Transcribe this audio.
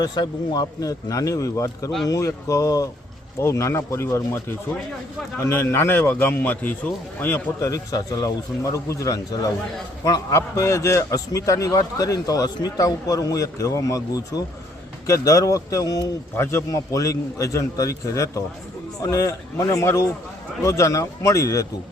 સાહેબ, હું આપને એક નાની એવી વાત કરું. હું એક બહુ નાના પરિવારમાંથી છું અને નાના એવા ગામમાંથી છું. અહીંયા પોતે રિક્ષા ચલાવું છું અને મારું ગુજરાન ચલાવું છું. પણ આપે જે અસ્મિતાની વાત કરીને તો અસ્મિતા ઉપર હું એક કહેવા માગું છું કે દર વખતે હું ભાજપમાં પોલિંગ એજન્ટ તરીકે રહેતો અને મને મારું રોજાના મળી રહેતું.